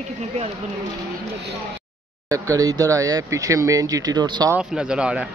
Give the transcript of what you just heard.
कितने प्यारे बने हुए हैं। चेक करें, इधर आया है, पीछे main GT road साफ नज़र आ रहा है।